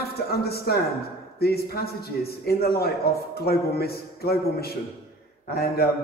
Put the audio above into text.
Have to understand these passages in the light of global mission. And